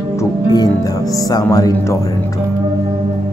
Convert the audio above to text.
To end the summer in Toronto.